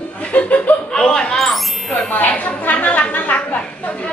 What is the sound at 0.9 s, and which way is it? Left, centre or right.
Speech, left.